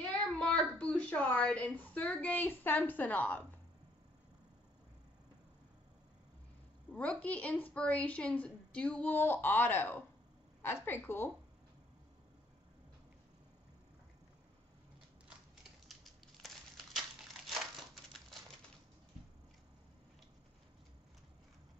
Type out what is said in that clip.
Pierre-Marc Bouchard and Sergei Samsonov. Rookie Inspirations dual auto. That's pretty cool.